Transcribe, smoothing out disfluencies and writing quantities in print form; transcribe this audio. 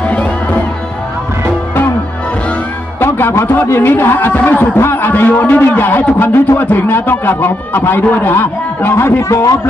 ต้องกราบขอโทษอย่างนี้นะฮะอาจจะไม่สุภาพอาจจะโยนนิดนึงอยากให้ทุกคนที่ทั่วถึงนะ ต้องกราบขออภัยด้วยนะฮะเราให้พี่โป๊ป